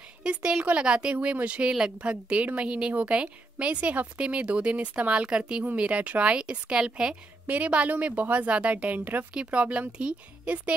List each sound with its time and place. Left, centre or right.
0.2 s a woman's voice: centre